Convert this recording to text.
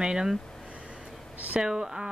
So,